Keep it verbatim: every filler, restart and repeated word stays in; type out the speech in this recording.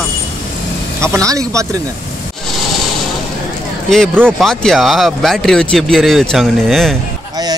அப்போ நாளைக்கு பார்த்துருங்க. ஏய் ப்ரோ, பாத்தியா பேட்டரி வச்சு எப்படி எரிய வச்சாங்கன்னு?